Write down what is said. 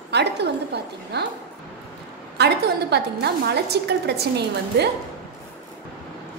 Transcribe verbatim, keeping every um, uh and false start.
அடுத்து வந்து பார்த்திங்கன்னா அடுத்து வந்து பார்த்திங்கன்னா மலச்சிக்கல் பிரச்சனையை வந்து.